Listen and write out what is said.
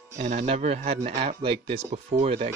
And I never had an app like this before that